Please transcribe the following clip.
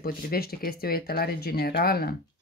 Potrivește că este o etalare generală.